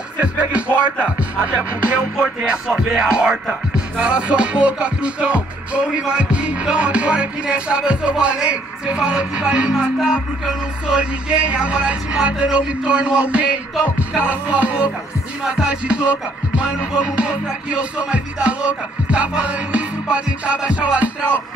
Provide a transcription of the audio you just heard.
Cês pegam e corta, até porque o corte é só ver a horta. Cala sua boca, trutão, vou rimar aqui então, agora que nessa vez eu vou além. Cê falou que vai me matar porque eu não sou ninguém. Agora te matando eu me torno alguém. Então cala sua boca, rima tá de touca. Mano, vamos mostrar que eu sou mais vida louca. Tá falando isso pra tentar baixar o astral.